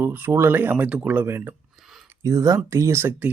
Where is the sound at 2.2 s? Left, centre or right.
Right.